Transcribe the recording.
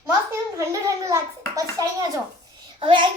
મસ્ત એવું ઠંડુ ઠંડુ લાગશે. પછી અહીંયા જો, હવે.